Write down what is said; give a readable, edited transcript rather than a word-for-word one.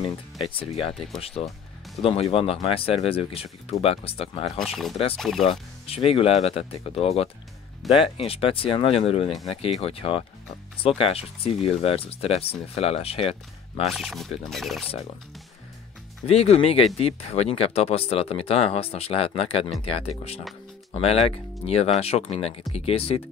Mint egyszerű játékostól. Tudom, hogy vannak más szervezők is, akik próbálkoztak már hasonló dresszkóddal, és végül elvetették a dolgot, de én speciál nagyon örülnék neki, hogyha a szokásos civil versus terepszínű felállás helyett más is működne Magyarországon. Végül még egy tip, vagy inkább tapasztalat, ami talán hasznos lehet neked, mint játékosnak. A meleg nyilván sok mindenkit kikészít,